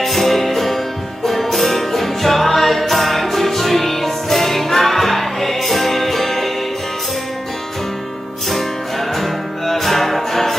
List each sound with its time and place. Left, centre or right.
0.0 s music: centre
9.1 s music: centre